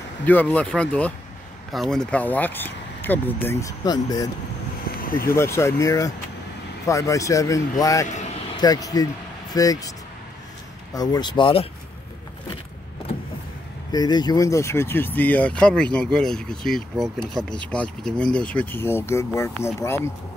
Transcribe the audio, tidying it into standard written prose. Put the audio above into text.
You do have a left front door, power window, power locks, a couple of things, nothing bad. Here's your left side mirror, 5x7, black, textured, fixed, water spotter. Okay, there's your window switches. The cover is no good, as you can see, it's broken a couple of spots, but the window switch is all good, work, no problem.